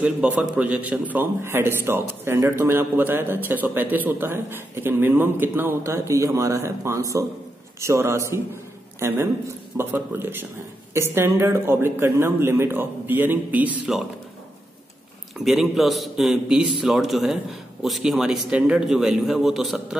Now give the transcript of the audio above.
Buffer projection from headstock. Standard तो मैंने आपको बताया था 635 होता है, लेकिन मिनिमम कितना होता है तो ये हमारा है 584 mm बफर प्रोजेक्शन है। Standard oblique condemn limit of bearing piece slot, bearing plus piece slot जो है उसकी हमारी स्टैंडर्ड जो वैल्यू है वो तो 17